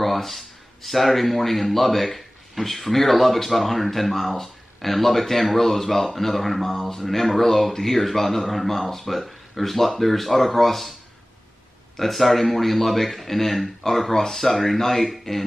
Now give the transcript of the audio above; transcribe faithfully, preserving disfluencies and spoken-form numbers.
Saturday morning in Lubbock, which from here to Lubbock's about a hundred ten miles, and Lubbock to Amarillo is about another hundred miles, and then Amarillo to here is about another hundred miles. But there's there's autocross that's Saturday morning in Lubbock, and then autocross Saturday night in